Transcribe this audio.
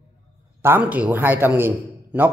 8.200.000. Nốt.